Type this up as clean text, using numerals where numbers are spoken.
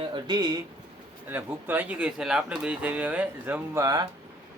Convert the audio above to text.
2:30, એટલે ભૂખ તો લાગી ગઈ છે, એટલે આપણે બે જઈએ હવે જમવા.